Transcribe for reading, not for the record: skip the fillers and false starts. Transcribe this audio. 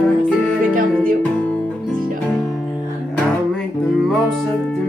Fait qu'en vidéo. I'll make the most of the